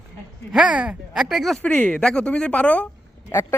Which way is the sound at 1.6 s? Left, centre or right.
Left.